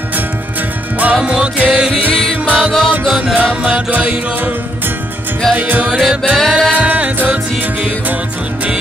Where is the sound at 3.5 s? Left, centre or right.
Right.